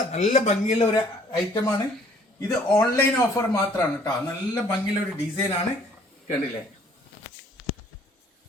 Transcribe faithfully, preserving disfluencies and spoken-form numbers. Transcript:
നല്ല ഭംഗിയുള്ള ഒരു ഐറ്റമാണ് ഇത്. ഓൺലൈൻ ഓഫർ മാത്രമാണ് കേട്ടോ. നല്ല ഭംഗിയുള്ള ഒരു ഡിസൈൻ ആണ്, കണ്ടില്ലേ?